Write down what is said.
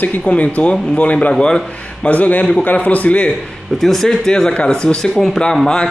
Sei quem comentou, não vou lembrar agora, mas eu lembro que o cara falou assim: Lê, eu tenho certeza, cara, se você comprar a